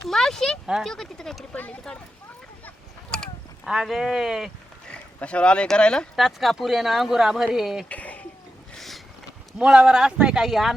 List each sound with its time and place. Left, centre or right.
0.1 s speech: centre
3.1 s mechanisms: centre
3.7 s speech: centre
4.9 s speech: centre
6.1 s speech: centre
7.9 s a sound: left
8.7 s a sound: centre
9.6 s speech: centre